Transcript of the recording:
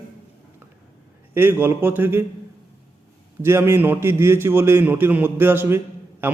এই গল্প থেকে যে আমি নটি দিয়েছি বলে এই নটির মধ্যে আসবে।